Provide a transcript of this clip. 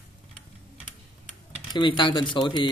Khi mình tăng tần số thì.